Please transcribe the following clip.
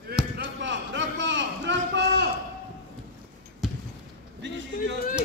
Evet, bırakma, bırakma, bırakma. Bir kişi gidiyor.